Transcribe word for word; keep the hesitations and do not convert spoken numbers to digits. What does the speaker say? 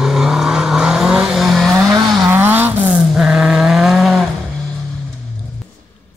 (no speech)